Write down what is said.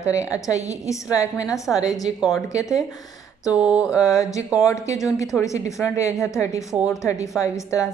करें। अच्छा, ये इस रैक में ना सारे जेकॉर्ड के थे, तो जेकॉर्ड के जो उनकी थोड़ी सी डिफरेंट रेंज है, 34, 35 इस तरह।